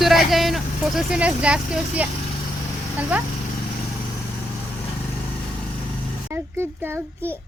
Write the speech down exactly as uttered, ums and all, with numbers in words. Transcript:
ರಾಜ ಏನು ಪೊಸೆಸಿವ್ನೆಸ್ ಜಾಸ್ತಿ ಹೊಸಿಯ ಅಲ್ವಾ?